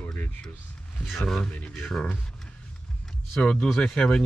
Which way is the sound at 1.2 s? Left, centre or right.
Centre.